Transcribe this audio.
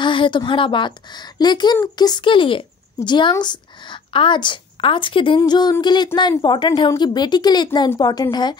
है तुम्हारा बात, लेकिन किसके लिए? जियांग आज के दिन जो उनके लिए इतना इम्पोर्टेंट है, उनकी बेटी के लिए इतना इम्पोर्टेंट है।